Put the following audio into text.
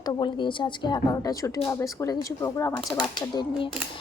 তো বলে দিয়েছে আজকে 11টায় ছুটি হবে, স্কুলে কিছু প্রোগ্রাম আছে বাচ্চাদের নিয়ে।